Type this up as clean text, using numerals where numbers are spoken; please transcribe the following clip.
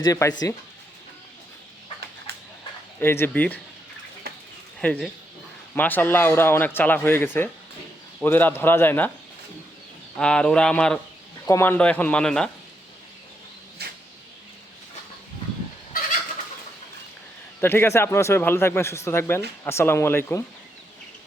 যে পাইছি, এই যে বীর, এই যে মাশাল্লাহ, ওরা অনেক চালাক হয়ে গেছে, ওদের আর ধরা যায় না। আর ওরা আমার কমান্ডো এখন মানে না। তা ঠিক আছে, আপনারা সবাই ভালো থাকবেন, সুস্থ থাকবেন। আসসালামু আলাইকুম।